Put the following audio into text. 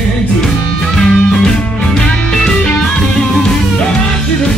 (no speech)